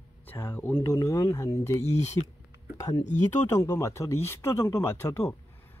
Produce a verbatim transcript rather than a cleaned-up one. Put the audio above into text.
자, 온도는 한 이제 이십, 한 이 도 정도 맞춰도, 이십 도 정도 맞춰도.